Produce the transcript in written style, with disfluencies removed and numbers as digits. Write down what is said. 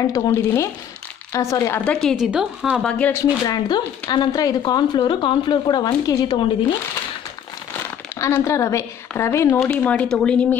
ತೊಗೊಂಡಿದ್ದೀನಿ, ಸಾರಿ ಅರ್ಧ ಕೆಜಿದು, ಹಾಂ ಭಾಗ್ಯಲಕ್ಷ್ಮಿ ಬ್ರ್ಯಾಂಡ್ದು. ಆನಂತರ ಇದು ಕಾರ್ನ್ಫ್ಲೋರು ಕೂಡ 1 kg ತೊಗೊಂಡಿದ್ದೀನಿ. ಆನಂತರ ರವೆ ನೋಡಿ ಮಾಡಿ ತೊಗೊಳ್ಳಿ. ನಿಮಗೆ.